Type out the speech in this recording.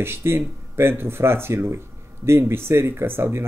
Creștin pentru frații lui, din biserică sau din